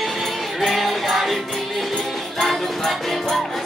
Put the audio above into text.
रेलगाडी।